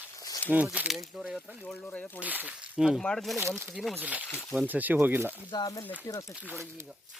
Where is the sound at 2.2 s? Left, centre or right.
Centre.